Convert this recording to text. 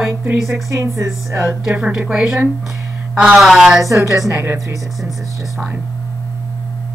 3/16 is a different equation. So just negative 3/16 is just fine.